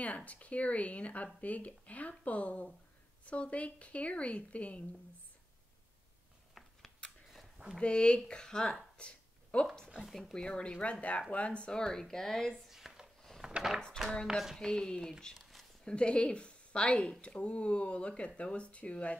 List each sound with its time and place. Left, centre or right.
0.0 s speech: left
6.6 s a sound: centre
7.8 s speech: centre
8.9 s a sound: left
9.8 s speech: centre
10.3 s speech: centre
11.8 s speech: centre
12.6 s a sound: centre
14.3 s speech: centre
14.6 s a woman's voice: centre